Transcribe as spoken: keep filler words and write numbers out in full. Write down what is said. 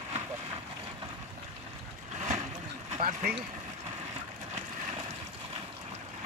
Pak D.